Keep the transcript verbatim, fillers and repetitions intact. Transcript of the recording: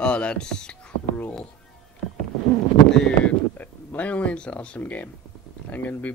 Oh, that's cruel. Dude, Violent's an awesome game. I'm gonna be